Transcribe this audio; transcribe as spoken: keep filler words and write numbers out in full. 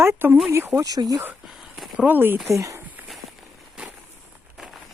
Тому і хочу їх пролити.